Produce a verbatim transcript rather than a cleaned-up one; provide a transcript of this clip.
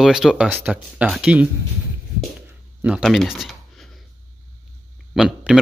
Todo esto hasta aquí. No, también este. Bueno, primero.